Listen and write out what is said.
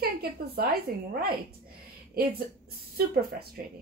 Can't get the sizing right. It's super frustrating.